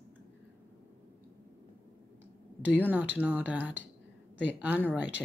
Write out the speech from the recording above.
Do you not know that the unrighteous